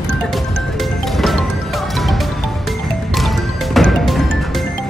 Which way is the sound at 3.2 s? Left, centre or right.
Centre.